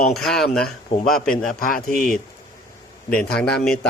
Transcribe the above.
องข้ามนะ ผมว่าเป็นพระที่ เด่นทางด้านเมตตา